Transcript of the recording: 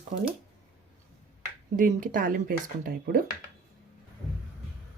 కొని దీనికి తాలింపు వేసుకుంటాం ఇప్పుడు.